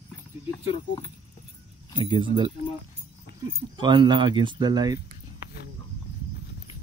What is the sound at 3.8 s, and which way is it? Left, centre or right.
Speech, centre.